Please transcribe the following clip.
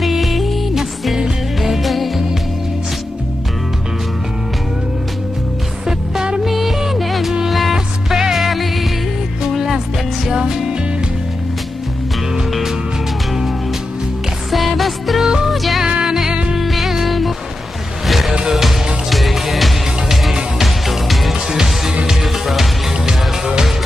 Y bebés. Que se terminen las películas de acción. Que se destruyan en el mundo. Together won't take any pain. Don't need to see it from you, never.